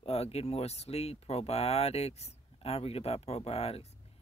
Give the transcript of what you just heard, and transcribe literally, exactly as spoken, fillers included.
Uh, get more sleep, probiotics. I read about probiotics.